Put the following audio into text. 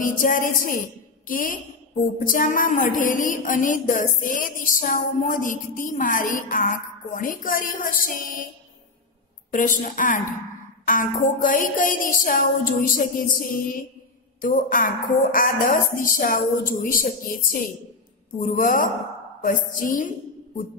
વિચારે છે કે પોપચામાં મઢેલી અને દસે દિશાઓમાં દીખતી મારી આંખ કોણે કરી હશે? પ્રશ્ન 8. આંખો કઈ કઈ દિશાઓ જોઈ શકે છે? તો આંખો આ 10 દિશાઓ જોઈ શકે છે: પૂર્વ, પશ્ચિમ, ઉત્તર.